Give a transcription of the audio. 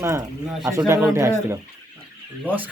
না আসল টাকা উঠে আসছিল? লস।